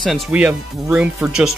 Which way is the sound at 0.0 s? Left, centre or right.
Centre.